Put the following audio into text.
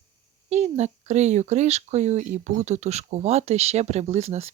І накрию кришкою і буду тушкувати ще приблизно з